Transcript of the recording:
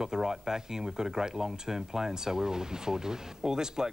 Got the right backing and we've got a great long-term plan, so we're all looking forward to it. Well, this bloke